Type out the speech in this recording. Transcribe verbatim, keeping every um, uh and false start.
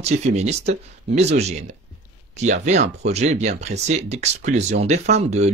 Antiféministe, misogyne, qui avait un projet bien précis d'exclusion des femmes de.